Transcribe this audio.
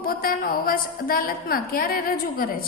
પોતાનો અવાજ અદાલતમાં ક્યારે રજૂ કરે છે?